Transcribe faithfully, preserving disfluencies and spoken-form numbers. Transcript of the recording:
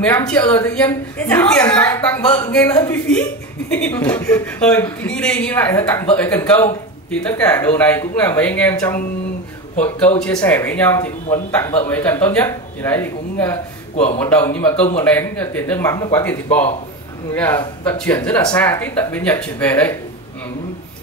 mười lăm triệu rồi tự nhiên nghĩ tiền tặng, tặng vợ nghe nó hơi phí phí. Thôi nghĩ đi nghĩ lại thôi, tặng vợ cái cần câu. Thì tất cả đồ này cũng là mấy anh em trong hội câu chia sẻ với nhau, thì cũng muốn tặng vợ mấy cần tốt nhất. Thì đấy thì cũng của một đồng nhưng mà công một nén, tiền nước mắm nó quá tiền thịt bò. Vận chuyển rất là xa, tít tận bên Nhật chuyển về đây. Ừ.